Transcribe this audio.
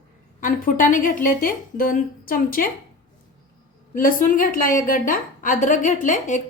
आणि फुटाणे घेतले ते 2 चमचे, लसूण घेतला एक गड्डा, अद्रक घेतले एक.